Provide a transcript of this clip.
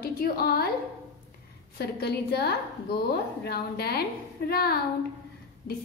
Did you all? Circle is a go round and round. This